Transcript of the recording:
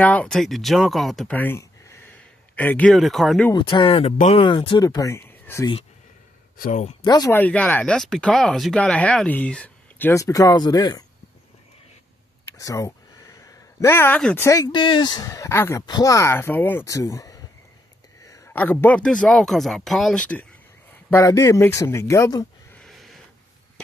Out, take the junk off the paint, and give the carnauba time to bond to the paint. See? So that's why you gotta, that's because you gotta have these, just because of that. So now I can take this, I can apply if I want to. I can buff this off because I polished it, but I did mix them together.